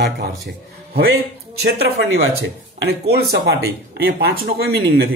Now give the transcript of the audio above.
છે. હવે ક્ષેત્રફળની વાત છે અને કુલ સપાટી, અહીંયા 5નો કોઈ મિનિંગ નથી.